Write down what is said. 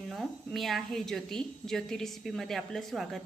मी आहे ज्योती. ज्योती रेसिपीमध्ये आपलं स्वागत.